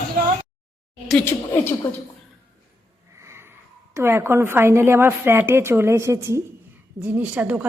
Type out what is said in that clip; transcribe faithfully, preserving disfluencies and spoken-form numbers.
তুই চুপ, এই চুপ কর, চুপ কর। তো এখন ফাইনালি আমার ফ্ল্যাটে চলে এসেছি। জিনিসটা দোকান।